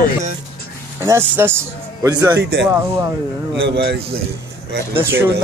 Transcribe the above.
And that's. What'd you say? Repeat that. Nobody. That's true.